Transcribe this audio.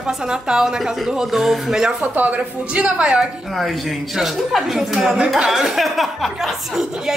Passar Natal na casa do Rodolfo, melhor fotógrafo de Nova York. Ai, gente. A gente não cabe junto na imagem. Fica assim. E